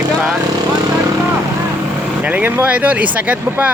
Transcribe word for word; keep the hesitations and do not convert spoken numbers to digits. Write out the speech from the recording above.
Pa. Galingan mo, idol. Isagad mo pa.